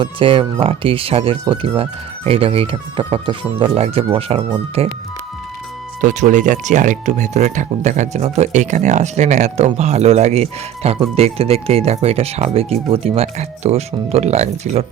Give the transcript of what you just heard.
হচ্ছে মাটির সাজের প্রতিমা। এই দেখো এই ঠাকুরটা কত সুন্দর লাগছে বসার মধ্যে। তো চলে যাচ্ছি আর একটু ভেতরে ঠাকুর দেখার জন্য। তো এখানে আসলে না এত ভালো লাগে ঠাকুর দেখতে দেখতে। এই দেখো এটা সাবেকি প্রতিমা, এত সুন্দর লাগছিল।